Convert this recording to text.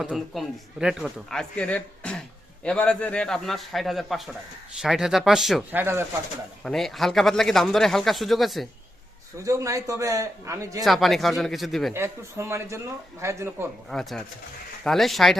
কিন্তু কম দিছি। রেট কত? আজকে রেট, এবারে যে রেট আপনার 60,500 টাকা। 60,500? 60,500 টাকা। মানে হালকা পাতলা কি দাম দরে হালকা সুযোগ আছে? সুযোগ নাই, তবে আমি যে চা পানি খাওয়ার জন্য কিছু দিবেন? একটু সম্মানের জন্য ভাইয়ের জন্য করবো। আচ্ছা আচ্ছা, তাহলে 60।